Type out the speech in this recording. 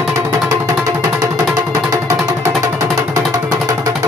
(no speech)